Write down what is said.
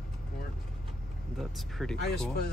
That's pretty cool.